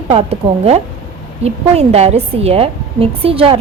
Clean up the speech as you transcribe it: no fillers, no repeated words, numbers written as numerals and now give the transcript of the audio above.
பார்த்துக்கோங்க. இப்போ இந்த அரிசியை மிக்சி ஜார்.